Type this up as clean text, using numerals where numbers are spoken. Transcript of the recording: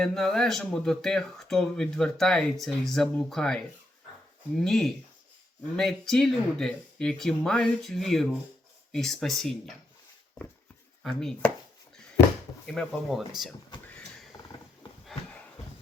Належимо до тих, хто відвертається і заблукає. Ні. Ми ті люди, які мають віру і спасіння. Амінь. І ми помолимося.